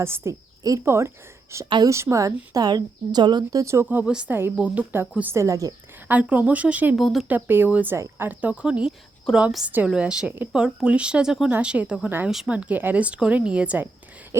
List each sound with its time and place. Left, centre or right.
0.0 s a woman's voice: right
3.6 s a woman's voice: right
3.8 s speech: centre
4.5 s a woman's voice: centre
5.3 s a woman's voice: right
6.1 s speech: centre
6.9 s speech: centre
7.3 s a woman's voice: right